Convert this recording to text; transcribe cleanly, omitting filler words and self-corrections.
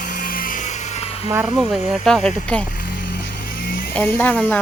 മറന്നുപോയി കേട്ടോ എടുക്കാൻ. എന്താണെന്നാ.